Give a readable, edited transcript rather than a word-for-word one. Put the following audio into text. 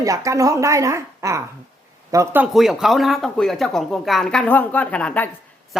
อยากกั้นห้องได้นะ ต้องคุยกับเขานะต้องคุยกับเจ้าของโครงการกั้นห้องก็ขนาดได้